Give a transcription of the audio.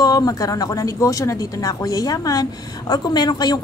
Magkaroon ako ng negosyo na dito na ako yayaman, or kung meron kayong